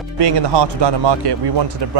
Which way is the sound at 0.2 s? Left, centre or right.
Right.